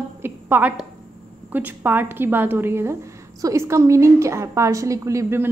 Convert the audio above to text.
एक पार्ट, कुछ पार्ट की बात हो रही है इधर। सो इसका मीनिंग क्या है? Partial equilibrium.